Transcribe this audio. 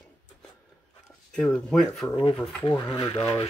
It went for over $400.